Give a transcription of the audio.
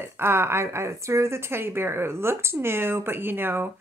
I threw the teddy bear. It looked new, but you know,